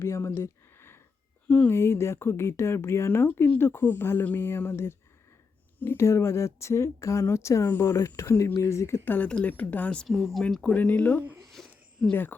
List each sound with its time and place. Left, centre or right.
0.0 s speech: left
0.8 s a sound: left
1.5 s speech: left
1.7 s speech: left
6.0 s speech: left
9.0 s speech: left
10.1 s speech: centre
10.6 s speech: left
11.6 s a sound: centre
12.1 s speech: left